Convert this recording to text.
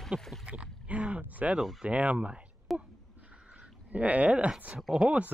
Settle down, mate. Yeah, that's awesome.